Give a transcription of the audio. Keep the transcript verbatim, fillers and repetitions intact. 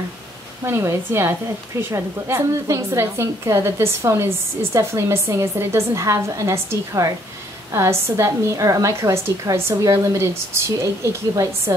Anyways, yeah, I th- I'm pretty sure I had the yeah. Some of the things that I think uh, that this phone is, is definitely missing is that it doesn't have an S D card, uh, so that mean, or a micro S D card, so we are limited to eight, eight gigabytes.